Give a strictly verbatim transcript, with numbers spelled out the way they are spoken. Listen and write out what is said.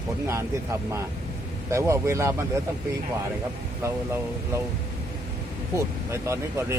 ผลงานที่ทำมา แต่ว่าเวลามันเหลือตั้งปีกว่าเลยครับ เราเราเรา พูดไปตอนนี้ก็เร็ว